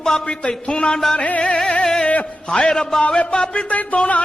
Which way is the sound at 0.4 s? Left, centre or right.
Left.